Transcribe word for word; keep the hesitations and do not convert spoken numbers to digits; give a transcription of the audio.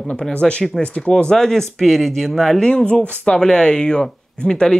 Например, защитное стекло сзади, спереди на линзу, вставляя ее в металлический.